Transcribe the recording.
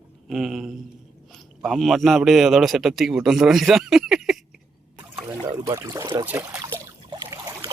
ம். பாம்பு மாட்டினா அப்படியே அதோட செட்டப் தூக்கி போட்டு வந்துட வேண்டியதான். ரெண்டாவது பாட்டில் போட்டாச்சு.